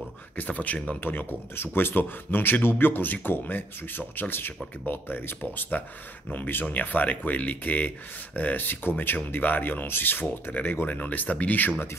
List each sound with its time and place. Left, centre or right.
0.4 s speech: left
1.0 s speech: left